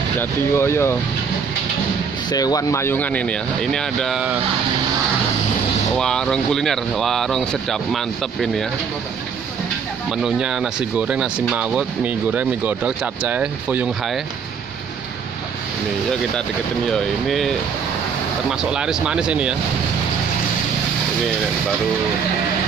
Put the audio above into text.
Jatiwoyo Sewan Mayungan ini ya. Ini ada warung kuliner, warung sedap mantep ini ya. Menunya nasi goreng, nasi mawut, mie goreng, mie godok, capcay, fuyung hai. Ini ya kita deketin ya. Ini termasuk laris manis ini ya. Ini baru.